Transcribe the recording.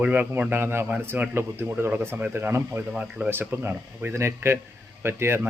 ഒഴിവാക്കുമ്പോൾ ഉണ്ടാകുന്ന മാനസികമായിട്ടുള്ള ബുദ്ധിമുട്ട് തുടക്ക സമയത്ത് കാണും, അമിതമായിട്ടുള്ള വിശപ്പും കാണും. അപ്പോൾ ഇതിനൊക്കെ പറ്റിയ